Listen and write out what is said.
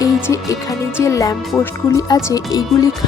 এই যে এখানে যে ল্যাম্পপোস্টগুলি আছে, এইগুলি।